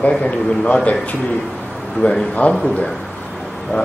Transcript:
Back and you will not actually do any harm to them.